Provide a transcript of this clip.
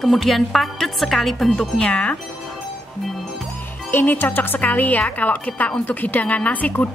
Kemudian padat sekali bentuknya. Ini cocok sekali ya kalau kita untuk hidangan nasi gudeg.